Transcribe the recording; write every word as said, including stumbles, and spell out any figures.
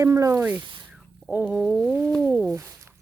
มเลย โอ้โห